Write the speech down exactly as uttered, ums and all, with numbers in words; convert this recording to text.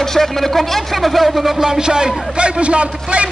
Zeggen, maar er komt ook Van der Velde nog langs zij. Kuipers laat een klein.